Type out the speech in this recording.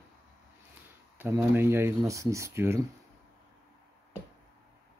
Tamamen yayılmasını istiyorum.